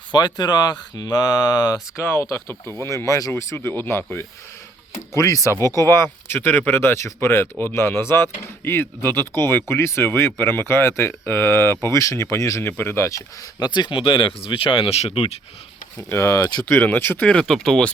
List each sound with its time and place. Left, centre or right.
0.1 s speech: left
2.0 s speech: left
3.1 s speech: left
3.5 s speech: left
5.1 s speech: left
13.1 s speech: left
13.6 s speech: left
16.0 s speech: left
16.6 s speech: left
17.2 s speech: centre